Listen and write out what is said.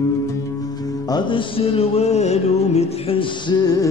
Ad aserwal umi tḥessem,